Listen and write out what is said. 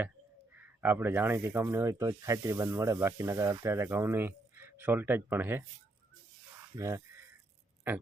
આપણે જાણીતી કંપની હોય તો જ ખાતરી બંધ મળે, બાકી નકર અત્યારે ઘઉંની શોર્ટેજ પણ છે.